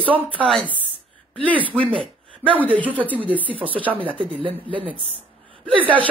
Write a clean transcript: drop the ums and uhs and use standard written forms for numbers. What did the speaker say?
Sometimes, please, women, make we dey use wetin we dey see for social media take dey learn it. Please, guys.